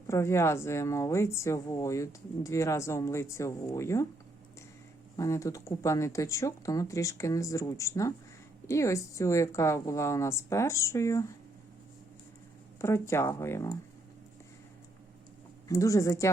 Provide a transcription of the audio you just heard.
Пров'язуємо лицьовою, дві разом лицьовою. У мене тут купа ниточок, тому трішки незручно. І ось цю, яка була у нас першою, протягуємо. Дуже затягуємо.